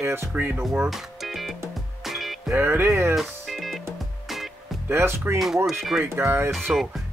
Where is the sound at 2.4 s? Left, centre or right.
Right.